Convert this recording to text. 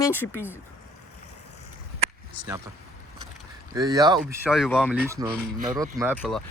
Меньше пиздит. Снято. Я обіцяю вам лично, народ Мепела.